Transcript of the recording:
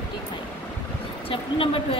55. Chapter number 12.